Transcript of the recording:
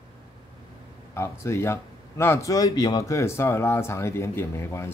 好，这一样。那最后一笔我们可以稍微拉长一点点，没关系。